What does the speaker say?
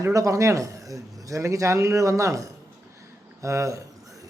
പറഞ്ഞാണ്, അല്ലെങ്കിൽ ചാനലിൽ വന്നാണ്.